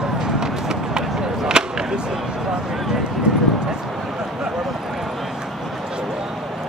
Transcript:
So what?